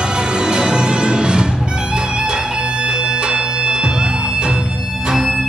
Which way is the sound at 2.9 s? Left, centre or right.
Right.